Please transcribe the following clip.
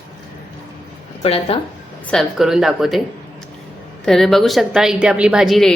आपण आता सर्व करून दाखवते. तर बघू शकता, इथे आपली भाजी रेडी.